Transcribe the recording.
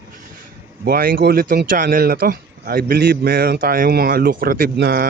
Buhayin ko ulit tong channel na to. I believe meron tayong mga lucrative na